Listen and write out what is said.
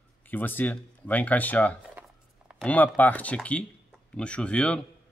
Que você vai encaixar uma parte aqui no chuveiro.